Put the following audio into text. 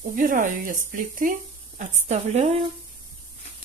Убираю я с плиты, отставляю.